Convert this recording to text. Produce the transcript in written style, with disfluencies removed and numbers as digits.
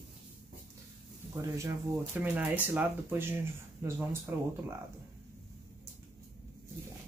Agora eu já vou terminar esse lado, depois nós vamos para o outro lado. Obrigada.